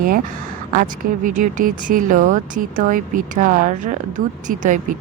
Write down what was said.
আজকের ভিডিওটি ছিল চিতই পিঠার, দুধ চিতই পিঠা।